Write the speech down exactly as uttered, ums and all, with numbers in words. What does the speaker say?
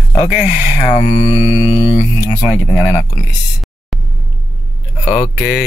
Oke, um, langsung aja kita nyalain akun guys. Oke.